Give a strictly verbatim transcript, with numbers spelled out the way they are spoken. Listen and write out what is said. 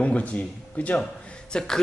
거지. 그죠? 그래서 그.